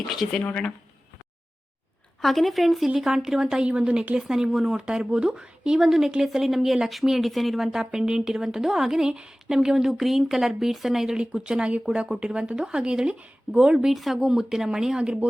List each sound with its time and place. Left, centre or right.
0.2 s speech: centre
2.2 s a woman's voice: centre
2.9 s speech: centre
3.7 s speech: right
4.2 s speech: centre